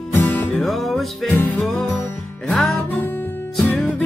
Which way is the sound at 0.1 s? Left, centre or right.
Left.